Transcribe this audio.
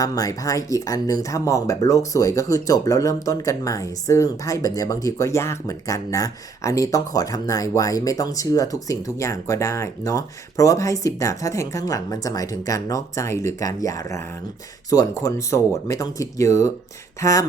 หมายไพ่อีกอันนึงถ้ามองแบบโลกสวยก็คือจบแล้วเริ่มต้นกันใหม่ ซึ่งไพ่แบบนี้บางทีก็ยากเหมือนกันนะ อันนี้ต้องขอทำนายไว้ไม่ต้องเชื่อทุกสิ่งทุกอย่างก็ได้เนาะเพราะว่าไพ่10ดาบถ้าแทงข้างหลังมันจะหมายถึงการนอกใจหรือการหย่าร้าง ส่วนคนโสดไม่ต้องคิดเยอะถ้า